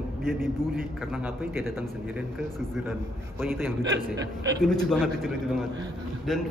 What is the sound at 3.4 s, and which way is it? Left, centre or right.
A man's voice, centre.